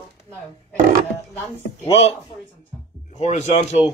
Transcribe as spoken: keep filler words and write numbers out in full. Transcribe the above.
No, it's uh, landscape. Well- horizontal. Horizontal.